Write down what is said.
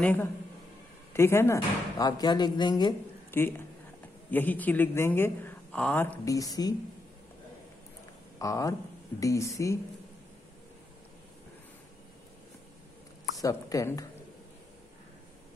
बनेगा, ठीक है ना। तो आप क्या लिख देंगे कि यही चीज लिख देंगे, arc DC subtend।